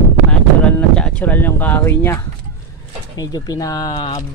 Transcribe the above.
Natural na natural yung kahoy niya. Medyo pina.